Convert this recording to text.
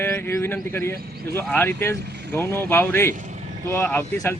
એવી વિનંતી કરીએ કે જો આ રીતે જ ઘઉંનો ભાવ રહે તો આવતી સાલ.